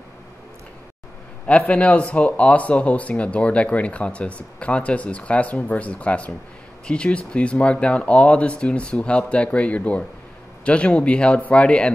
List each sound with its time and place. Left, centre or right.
1.7 s speech: centre